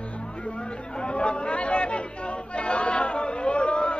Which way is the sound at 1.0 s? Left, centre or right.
Left.